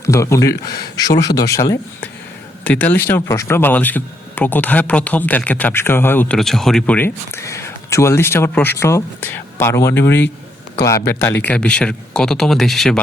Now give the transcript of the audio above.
1610 সালে। 43 নম্বর প্রশ্ন, বাংলাদেশকে কোথায় প্রথম তেলক্ষেত্র আবিষ্কার হয়? উত্তর হচ্ছে হরিপুরে। 44 নম্বর প্রশ্ন, পারমাণবিক ক্লাবের তালিকায় বিশ্বের কততম দেশ হিসেবে